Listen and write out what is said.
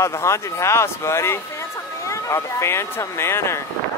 Oh, the haunted house, buddy. Oh, Phantom Manor. Oh, the Phantom Manor.